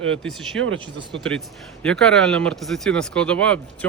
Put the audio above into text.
тисяч євро чи за 130, яка реальна амортизаційна складова в цьому?